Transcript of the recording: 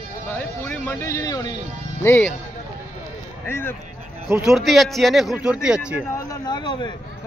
भाई, पूरी मंडी च नहीं होनी। नहीं, खूबसूरती अच्छी है। नहीं, खूबसूरती अच्छी है। नाल दा नाग होवे।